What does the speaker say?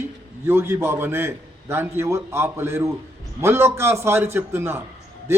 యోగి బాబానే, దానికి ఎవరు ఆపలేరు. మళ్ళొక్కసారి చెప్తున్నా.